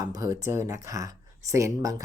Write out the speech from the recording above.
เพ้อเจ้อนะคะ เซนส์บาง